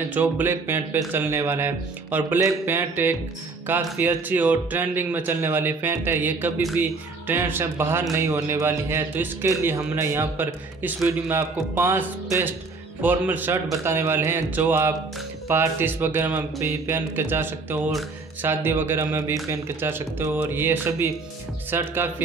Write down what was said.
जो black pant पे चलने वाला है। और ब्लैक पैंट एक काफ़ी अच्छी और ट्रेंडिंग में चलने वाली पैंट है, ये कभी भी ट्रेंड से बाहर नहीं होने वाली है। तो इसके लिए हमने यहाँ पर इस वीडियो में आपको 5 best formal shirt बताने वाले हैं जो आप पार्टीज वगैरह में भी पहन के जा सकते हो और शादी वगैरह में भी पहन के जा सकते हो। और ये सभी शर्ट काफ़ी।